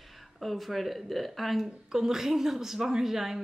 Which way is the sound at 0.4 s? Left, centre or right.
Centre.